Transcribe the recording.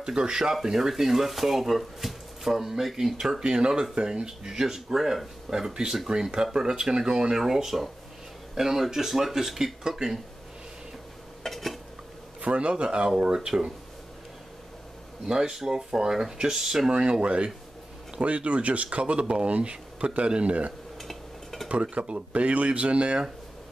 To go shopping, everything left over from making turkey and other things, you just grab. I have a piece of green pepper that's going to go in there also. And I'm going to just let this keep cooking for another hour or two. Nice low fire, just simmering away. All you do is just cover the bones, put that in there. Put a couple of bay leaves in there.